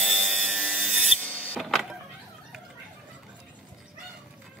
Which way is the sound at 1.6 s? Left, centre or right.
Centre.